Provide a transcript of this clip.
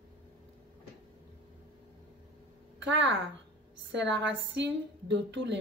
Car c'est la racine de tous les